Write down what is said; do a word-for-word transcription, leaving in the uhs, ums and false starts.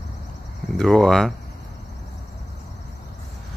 Два.